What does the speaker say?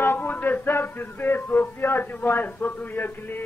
Rabû destek tizbê Sofiya civayê 101 lî.